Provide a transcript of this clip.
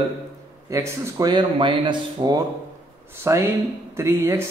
X square minus 4 sin 3x.